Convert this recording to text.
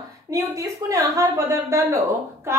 నీవు తీసుకునే ఆహార పదార్థాల్లో.